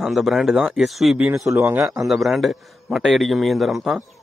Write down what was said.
அந்த பிராண்டு தான் SVBன்னு சொல்லுவாங்க. அந்த பிராண்டு மட்டை அடிக்கும் இயந்திரம் தான்.